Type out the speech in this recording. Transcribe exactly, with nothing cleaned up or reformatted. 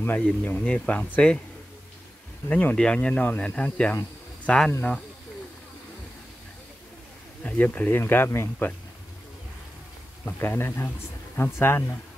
มายินอยู่นี่ฟังเซ่ นั่นอยู่เดียวเนี่ยนอนเนี่ยทั้งจางซานเนาะ ยังผลิตกับเมงเปิด mà cái này thang thang san nó.